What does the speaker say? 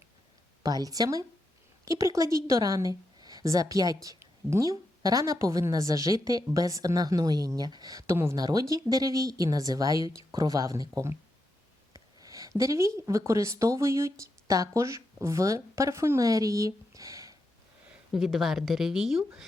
Пальцями і прикладіть до рани. За 5 днів рана повинна зажити без нагноєння, тому в народі деревій і називають кровавником. Деревій використовують також в парфумерії. Відвар деревію.